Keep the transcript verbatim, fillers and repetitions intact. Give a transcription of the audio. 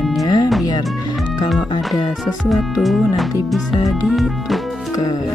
Ya, biar kalau ada sesuatu nanti bisa ditukar.